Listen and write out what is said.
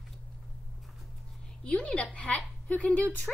You need a pet who can do tricks.